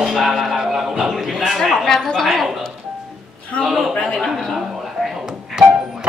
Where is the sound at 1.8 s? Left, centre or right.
Centre.